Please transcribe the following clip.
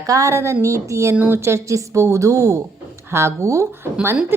ಸರ್ಕಾರದ ನೀತಿಯನ್ನು ಚರ್ಚಿಸಬಹುದು ಹಾಗೂ ಮಂತ್ರಿ.